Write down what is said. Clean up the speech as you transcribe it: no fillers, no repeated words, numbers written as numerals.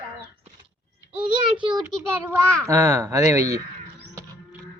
இதையும் வச்சு ஊட்டி தருவா. ஆ, அதே வை.